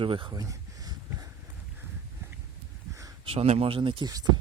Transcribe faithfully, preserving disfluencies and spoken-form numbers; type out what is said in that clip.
Виховані. Що не може не тішити.